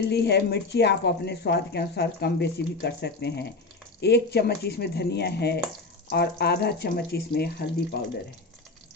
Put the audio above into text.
ली है। मिर्ची आप अपने स्वाद के अनुसार कम बेसी भी कर सकते हैं। 1 चम्मच इसमें धनिया है और आधा चम्मच इसमें हल्दी पाउडर है।